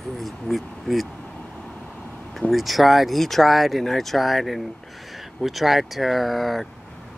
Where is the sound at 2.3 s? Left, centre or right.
Centre.